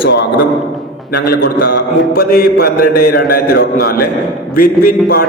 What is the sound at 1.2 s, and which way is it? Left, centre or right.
Mantra, left.